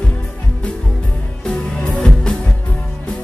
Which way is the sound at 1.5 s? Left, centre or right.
Centre.